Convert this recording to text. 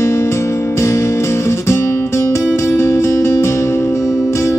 (no speech)